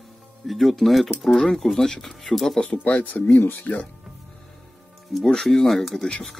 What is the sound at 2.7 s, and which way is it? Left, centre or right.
Speech, left.